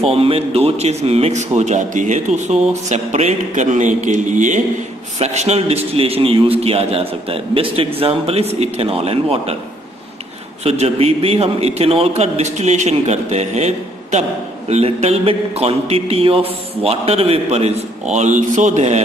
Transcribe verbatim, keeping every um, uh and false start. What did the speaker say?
Form में दो चीज मिक्स हो जाती है तो उसको सेपरेट करने के लिए fractional distillation use किया जा सकता है। Best example is ethanol and water. So जब भी हम इथेनॉल का डिस्टिलेशन करते हैं तब little bit quantity of water vapour is also there.